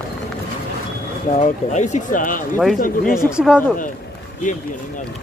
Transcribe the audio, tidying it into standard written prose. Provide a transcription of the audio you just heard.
Okay. I6? V6 కాదు.